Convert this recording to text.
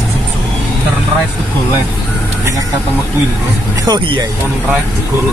Turn right to go left. Ingat kata McQueen, bro. Oh iya. Turn right to go.